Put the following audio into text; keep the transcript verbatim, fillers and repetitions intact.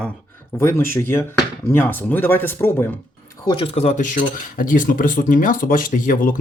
Видно, що є м'ясо. Ну і давайте спробуємо. Хочу сказати, що дійсно присутнє м'ясо, бачите, є волокно.